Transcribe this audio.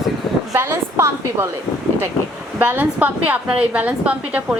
Balance পাম্পি বলে এটাকে, balance পাম্পি। আপনারা এই ব্যালেন্স পাম্পিটা পরে।